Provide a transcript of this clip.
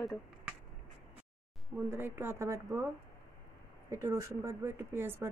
বন্ধুরা, একটু আদা বাটবো, একটু রসুন বাটবো, একটু পেঁয়াজ বাটবো।